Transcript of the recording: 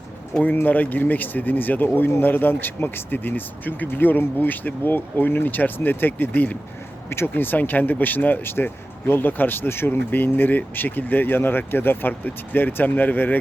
Oyunlara girmek istediğiniz ya da oyunlardan çıkmak istediğiniz. Çünkü biliyorum bu işte bu oyunun içerisinde tek de değilim. Birçok insan kendi başına işte yolda karşılaşıyorum, beyinleri bir şekilde yanarak ya da farklı tikler, itemler vererek.